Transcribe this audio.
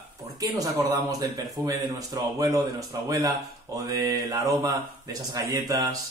¿Por qué nos acordamos del perfume de nuestro abuelo, de nuestra abuela o del aroma de esas galletas?